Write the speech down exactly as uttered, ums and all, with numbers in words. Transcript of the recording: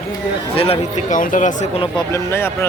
জেলা ভিত্তিক কাউন্টার আছে, কোনো প্রবলেম নাই আপনারা।